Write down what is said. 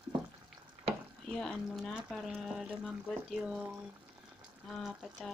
Hayaan mo na para lumambot yung patatas.